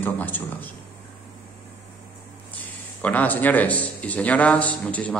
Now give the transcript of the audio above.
Más chulos. Pues nada, señores y señoras, muchísimas